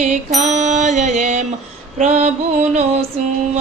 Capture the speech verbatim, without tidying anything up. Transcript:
દેખાય, એમ પ્રભુનો.